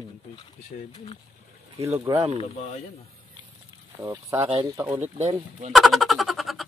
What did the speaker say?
57. Kilogram. Taba yan ah. So, sa akin, paulit din. 1.2.